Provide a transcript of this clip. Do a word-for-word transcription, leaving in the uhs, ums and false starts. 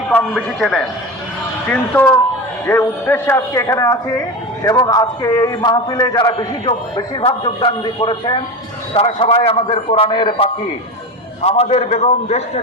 কম বেশি চেনেন, কিন্তু যে উদ্দেশ্যে আজকে এখানে আছি এবং আজকে এই মাহফিলে যারা বেশি যোগ বেশিরভাগ যোগদান করেছেন তারা সবাই আমাদের কোরআনের পাখি, আমাদের বেগম দেশ।